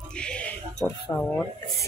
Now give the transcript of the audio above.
Por favor,